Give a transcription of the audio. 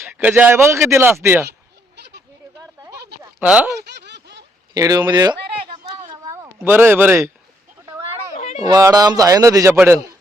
कशी आहे बघा, किती असते या. हा, व्हिडिओ मध्ये बरं आहे, बरं आहे. वाडा आमचा आहे ना तिच्या पडेल.